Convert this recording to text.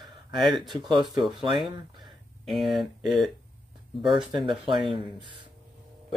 I had it too close to a flame and it burst into flames.